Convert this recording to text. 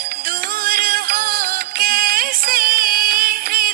दूर हो कैसे।